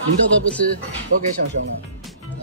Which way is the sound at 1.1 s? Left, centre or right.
Right.